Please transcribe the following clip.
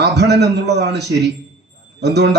ബ്രാഹ്മണൻ എന്നുള്ളതാണ് ശരി. എന്തുകൊണ്ട്?